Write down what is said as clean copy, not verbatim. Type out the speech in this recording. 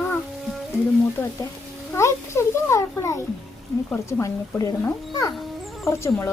ഇത് മൂത്ത് പറ്റേ. ആ, ഇപ്പൊ ശരിക്കും കളർഫുള്ളായി. ഇനി കുറച്ച് മഞ്ഞൾപ്പൊടി ഇടണം. കുറച്ച് മുളക്.